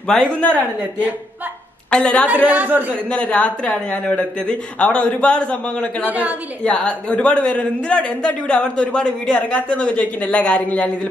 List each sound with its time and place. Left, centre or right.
0.1 s a woman's voice: centre
0.6 s a man's voice: right
1.9 s a man's voice: left
2.2 s a man's voice: right
3.1 s a man's voice: left
6.0 s a man's voice: right
6.6 s a man's voice: left